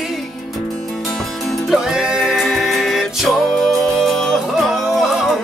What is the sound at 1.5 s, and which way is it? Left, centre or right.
Music, centre.